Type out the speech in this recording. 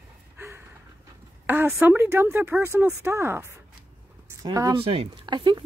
Somebody dumped their personal stuff. Same. I think.